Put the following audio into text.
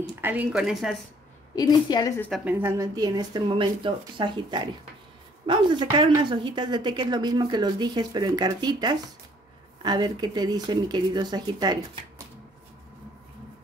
Alguien con esas iniciales está pensando en ti en este momento, Sagitario. Vamos a sacar unas hojitas de té, que es lo mismo que los dijes, pero en cartitas. A ver qué te dice mi querido Sagitario.